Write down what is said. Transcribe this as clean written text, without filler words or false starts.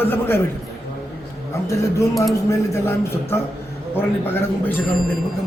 बदला पण काय भेटत नाही. आमच्यातले दोन माणूस मेले, त्याला आम्ही स्वतः पोरांनी पगारातून पैसे काढून दिले, पण.